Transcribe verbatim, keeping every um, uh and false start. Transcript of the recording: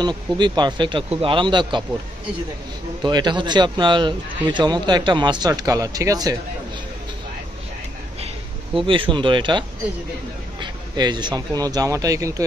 খুবই পারফেক্ট আর খুবই আরামদায়ক কাপড়। তো এটা হচ্ছে আপনার খুবই চমৎকার একটা মাস্টার্ড কালার, ঠিক আছে, খুবই সুন্দর এটা। এই যে সম্পূর্ণ জামাটাই কিন্তু।